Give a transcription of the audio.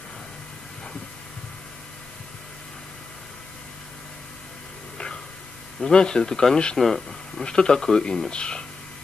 Вы знаете, это, конечно, ну что такое имидж?